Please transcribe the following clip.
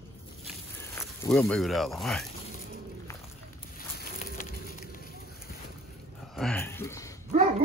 We'll move it out of the way. All right.